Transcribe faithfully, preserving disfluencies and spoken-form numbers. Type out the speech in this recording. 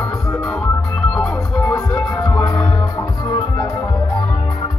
Otumfoɔ Osei Tutu.